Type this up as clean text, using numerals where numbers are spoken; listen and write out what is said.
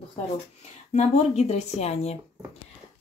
Духтаро, набор гидросияние.